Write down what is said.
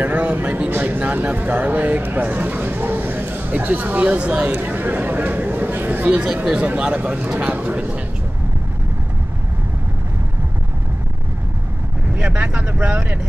General, it might be like not enough garlic, but it just feels like there's a lot of untapped potential. We are back on the road and